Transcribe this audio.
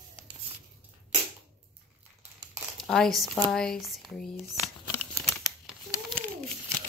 I Spy series.